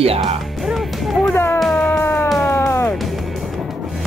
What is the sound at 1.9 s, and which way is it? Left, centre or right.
Cat, left.